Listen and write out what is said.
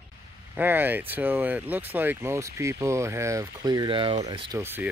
All right, so it looks like most people have cleared out. I still see